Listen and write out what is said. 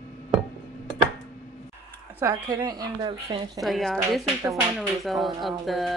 So I couldn't end up finishing. So y'all, this is the final result of the